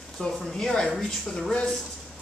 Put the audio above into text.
So from here, I reach for the wrist.